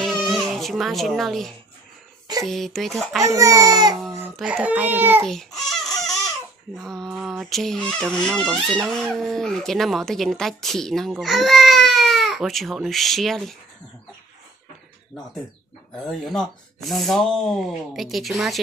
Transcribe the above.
Tsis muaj dab tsi noj li. Ces tua ib tug qaib rau noj, tua ib tug qaib rau noj ces no tseg rau nws noj nkaus xwb na. Nws ces noj mov tuaj ces nws tab chim no nkaus, ua tsis haum nws siab li. Peb ces tsis muaj dab tsi.